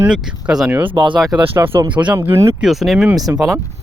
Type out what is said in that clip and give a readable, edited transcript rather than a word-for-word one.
Günlük kazanıyoruz. Bazı arkadaşlar sormuş, hocam günlük diyorsun, emin misin falan.